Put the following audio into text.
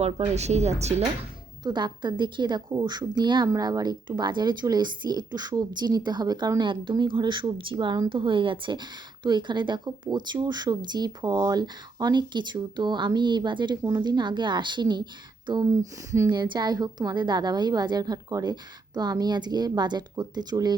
পরপর এসেই যাচ্ছিল। তো ডাক্তার দেখিয়ে দেখো ওষুধ নিয়ে আমরা আবার একটু বাজারে চলে এসেছি, একটু সবজি নিতে হবে, কারণ একদমই ঘরে সবজি বাড়ন্ত হয়ে গেছে। তো এখানে দেখো প্রচুর সবজি, ফল, অনেক কিছু। তো আমি এই বাজারে কোনো দিন আগে আসিনি। তো যাই হোক, তোমাদের দাদাভাই বাজারঘাট করে, তো আমি আজকে বাজার করতে চলে।